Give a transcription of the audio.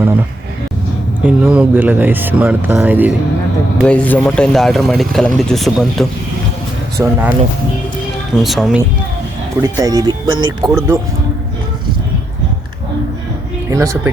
ಮಾಡೋಣ. ಇನ್ನೂ ಮುಗ್ದಿಲ್ಲ ಗೈಸ್, ಮಾಡ್ತಾ ಇದ್ದೀವಿ ಗೈಸ್. ಝೊಮ್ಯಾಟೊಯಿಂದ ಆರ್ಡ್ರ್ ಮಾಡಿದ ಕಲ್ಲಂಗಡಿ ಜ್ಯೂಸು ಬಂತು. ಸೊ ನಾನು, ನಮ್ಮ ಸ್ವಾಮಿ ಕುಡಿತಾ ಇದ್ದೀವಿ. ಬನ್ನಿ, ಕುಡ್ದು ಇನ್ನೂ ಸ್ವಲ್ಪ.